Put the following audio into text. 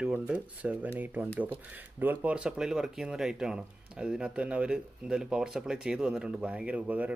2 ഉണ്ട്, 7812. അപ്പോൾ dual power സപ്ലൈയിൽ work ചെയ്യുന്ന ഒരു ഐറ്റമാണ്. അതിനകത്ത് തന്നെ അവർ എന്തായാലും പവർ സപ്ലൈ ചെയ്ത് വന്നിട്ടുണ്ട്. ഭയങ്കര ഉപകാരം.